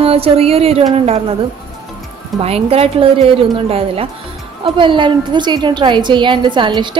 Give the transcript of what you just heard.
ചെറിയൊരു എരിവാണ് ഉണ്ടായിരുന്നത്, ഭയങ്കരമായിട്ടുള്ളൊരു എരിവൊന്നും ഉണ്ടായിരുന്നില്ല. അപ്പോൾ എല്ലാവരും തീർച്ചയായിട്ടും ട്രൈ ചെയ്യുക. എന്റെ ചാനൽ ഇഷ്ടം.